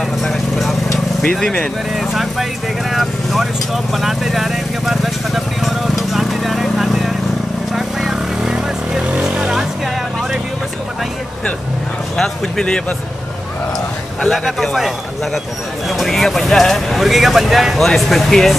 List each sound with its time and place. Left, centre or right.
0.2 s vehicle: centre
2.0 s speech: centre
2.9 s vehicle: centre
12.2 s speech: centre
14.3 s speech: centre
15.9 s speech: centre